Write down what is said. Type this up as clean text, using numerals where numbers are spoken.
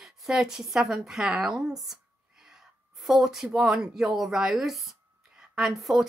£37, €41 and